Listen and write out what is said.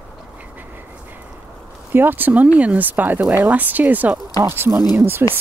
The autumn onions, by the way, last year's autumn onions were